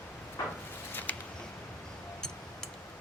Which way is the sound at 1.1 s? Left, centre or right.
Left.